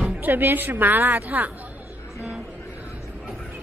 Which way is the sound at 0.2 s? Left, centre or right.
Right.